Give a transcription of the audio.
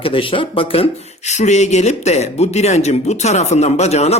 Arkadaşlar bakın şuraya gelip de bu direncin bu tarafından bacağına.